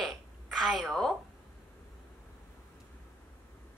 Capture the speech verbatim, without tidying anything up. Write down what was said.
가요?